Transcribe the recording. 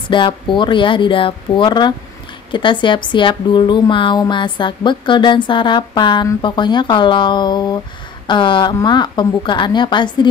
Dapur ya, di dapur kita siap-siap dulu mau masak bekal dan sarapan. Pokoknya kalau emak pembukaannya pasti di